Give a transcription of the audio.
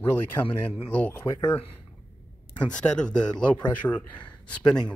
Really coming in a little quicker. Instead of the low pressure spinning